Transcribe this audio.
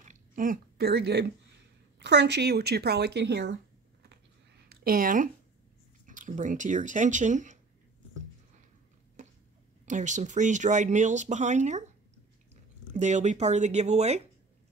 Very good. Crunchy, which you probably can hear. And bring to your attention, there's some freeze-dried meals behind there. They'll be part of the giveaway.